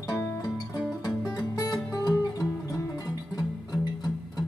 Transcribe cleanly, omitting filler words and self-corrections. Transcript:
(no speech)